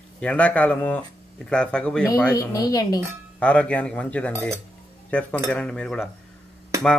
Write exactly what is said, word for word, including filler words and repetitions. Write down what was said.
ఎండాకాలము ఇట్లా సగ్గుబియ్యం పాయసం నెయ్యి అండి, ఆరోగ్యానికి మంచిదండి. చేసుకొని తినండి మీరు కూడా. మా.